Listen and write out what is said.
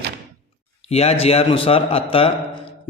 या GRनुसार आत्ता.